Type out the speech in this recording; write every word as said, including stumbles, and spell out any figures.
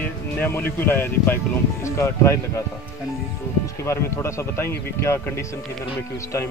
नया मॉलिक्यूल आया जी पाइक्लोम, इसका ट्रायल लगा था। हाँ जी। तो उसके बारे में थोड़ा सा बताएंगे भी क्या कंडीशन थी नरमे की उस टाइम?